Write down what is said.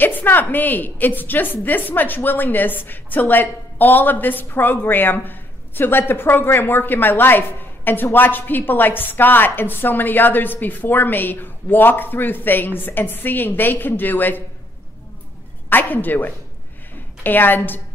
It's not me. It's just this much willingness to let all of this program, to let the program work in my life, and to watch people like Scott and so many others before me walk through things and seeing they can do it, I can do it. And